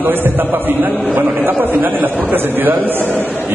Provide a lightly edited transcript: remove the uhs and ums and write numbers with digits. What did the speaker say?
Esta etapa final, bueno, la etapa final en las propias entidades.